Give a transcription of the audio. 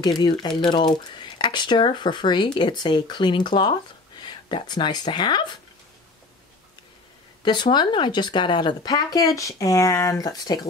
Give you a little extra for free. It's a cleaning cloth. That's nice to have. This one I just got out of the package, and let's take a